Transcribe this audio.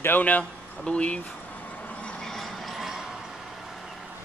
Dona, I believe.